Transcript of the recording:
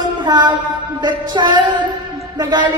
Have the child na galing.